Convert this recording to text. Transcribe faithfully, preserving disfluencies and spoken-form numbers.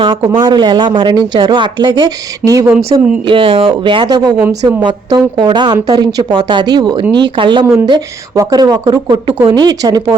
నా కుమారులు ఎలా మరణించారో అట్లాగే నీ వంశం, యాదవ వంశం మొత్తం కూడా అంతరించిపోతుంది. నీ కళ్ళ ముందే ఒకరు ఒకరు కొట్టుకొని చనిపో.